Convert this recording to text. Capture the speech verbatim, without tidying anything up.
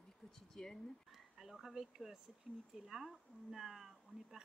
Vie quotidienne. Alors avec cette unité-là, on a, on est parti.